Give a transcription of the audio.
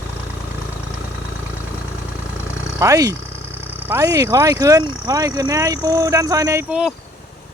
ไป ไป คอยขึ้น คอยขึ้นแน่อีปู ดันซอยแน่อีปู